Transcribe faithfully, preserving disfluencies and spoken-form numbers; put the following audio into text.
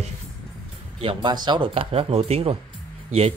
Dòng ba sáu đồi cát rất nổi tiếng rồi, dễ.